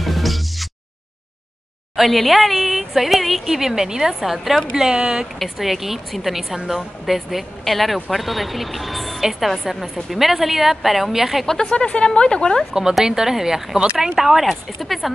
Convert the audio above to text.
Oli, oli, oli, soy Didi y bienvenidos a otro vlog. Estoy aquí sintonizando desde el aeropuerto de Filipinas. Esta va a ser nuestra primera salida para un viaje. ¿Cuántas horas eran, Boy? ¿Te acuerdas? Como 30 horas de viaje. Como 30 horas. Estoy pensando